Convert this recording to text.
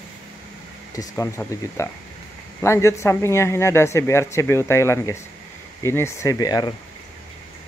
Diskon 1 juta. Lanjut sampingnya ini ada CBR CBU Thailand guys. Ini CBR.